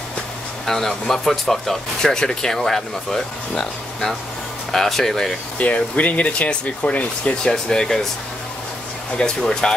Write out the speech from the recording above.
I don't know, but my foot's fucked up. Should I show the camera what happened to my foot? No. No? I'll show you later. Yeah, we didn't get a chance to record any skits yesterday because I guess we were tired.